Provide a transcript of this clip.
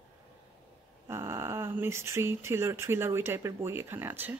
Mystery, thriller ওই টাইপের বই এখানে আছে।